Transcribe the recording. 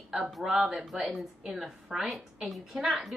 A bra that buttons in the front, and you cannot do